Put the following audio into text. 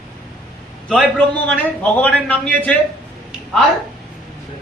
জয় ব্রহ্ম মানে ভগবানের নাম নিয়েছে, আর।